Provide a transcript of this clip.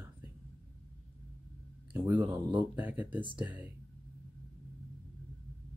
Nothing. And we're going to look back at this day.